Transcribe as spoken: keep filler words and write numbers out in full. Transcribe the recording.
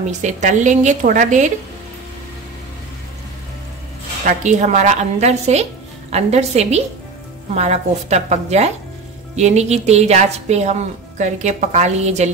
हम इसे तल लेंगे थोड़ा देर, ताकि हमारा अंदर से अंदर से भी हमारा कोफ्ता पक जाए। ये नहीं कि तेज आंच पे हम करके पका लिए जल्दी।